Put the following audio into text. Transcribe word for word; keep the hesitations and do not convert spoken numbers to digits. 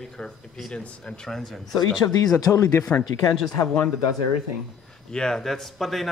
Curve, impedance, and transient stuff. So each of these are totally different. You can't just have one that does everything. Yeah, that's, but they